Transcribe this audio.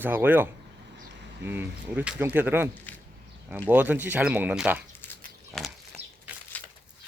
하고요. 우리 토종개들은 뭐든지 잘 먹는다.